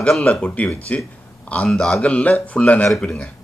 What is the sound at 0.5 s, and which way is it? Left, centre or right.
A man's voice, left.